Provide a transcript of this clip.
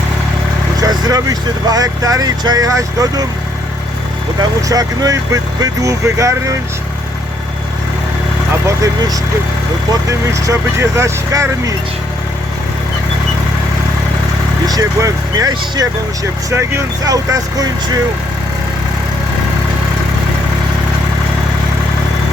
Musza zrobić te 2 hektary i trzeba jechać do dōm, bo tam musza gnōj bydłu wygarnōńć. A potym już trzeba bydzie zaś karmić. Dzisiej byłem w mieście, bo mi sie przeglōnd z auta skōńczył.